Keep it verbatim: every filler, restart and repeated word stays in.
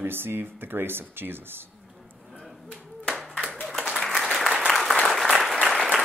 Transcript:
Receive the grace of Jesus.